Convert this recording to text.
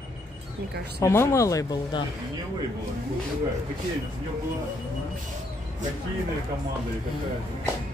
Мне кажется. По-моему, LA был, да. Не LA была, была другая. Хоккейная. У нее была хоккейная команда или какая-то.